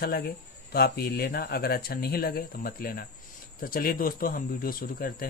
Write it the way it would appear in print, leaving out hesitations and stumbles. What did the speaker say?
लगे तो आप ये लेना, अगर अच्छा नहीं लगे तो मत लेना। तो चलिए दोस्तों, हम वीडियो शुरू करते हैं।